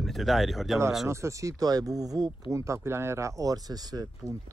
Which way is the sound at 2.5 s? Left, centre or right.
Right.